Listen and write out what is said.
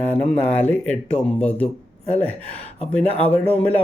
4, 8, 9 അല്ലേ? അപ്പം പിന്നെ അവരുടെ മുമ്പിൽ.